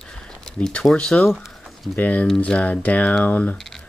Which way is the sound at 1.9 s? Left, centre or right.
Left.